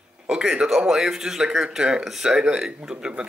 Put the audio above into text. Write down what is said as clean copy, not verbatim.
Oké, dat allemaal eventjes lekker terzijde. Ik moet op dit moment